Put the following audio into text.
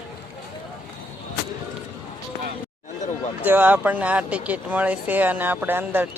જો આપણને આ ટિકિટ મળે છે અને આપણે અંદર.